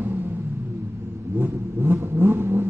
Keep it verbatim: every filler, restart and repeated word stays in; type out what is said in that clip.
(no speech)